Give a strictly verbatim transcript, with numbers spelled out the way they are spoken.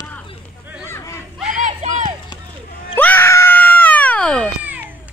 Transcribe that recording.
Wow!